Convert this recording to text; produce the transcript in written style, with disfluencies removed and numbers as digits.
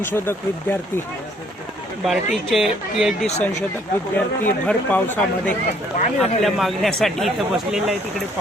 संशोधक विद्यार्थी, बार्टीचे PhD संशोधक विद्यार्थी भर पावसामध्ये आपल्या मागण्यासाठी इथं बसलेले आहे. तिकडे.